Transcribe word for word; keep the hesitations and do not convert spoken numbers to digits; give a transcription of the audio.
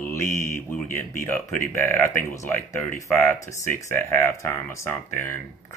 Believe we were getting beat up pretty bad. I think it was like thirty-five to six at halftime or something.